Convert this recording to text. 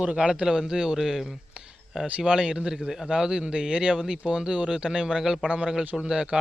ஒரு காலத்தில் வந்து ஒரு சிவாலயம் இருந்திருக்குது. அதாவது இந்த ஏரியா வந்து இப்போ வந்து ஒரு தென்னை மரங்கள் பனை மரங்கள் சூழ்ந்த.